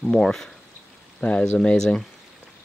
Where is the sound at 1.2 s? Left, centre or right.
Left.